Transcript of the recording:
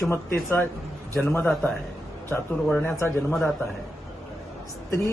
विषमतेचा जन्मदाता आहे, चातुर्वर्ण्याचा जन्मदाता आहे. स्त्री.